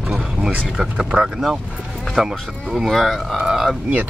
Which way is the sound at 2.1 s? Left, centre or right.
Centre.